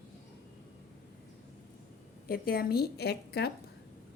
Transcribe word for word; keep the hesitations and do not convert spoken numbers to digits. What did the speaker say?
এতে আমি এক কাপ।